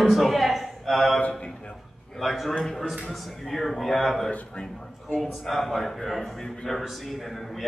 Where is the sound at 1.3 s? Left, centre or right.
Left.